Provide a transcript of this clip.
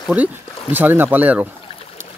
কৰি বিচাৰি নাপালে আৰু।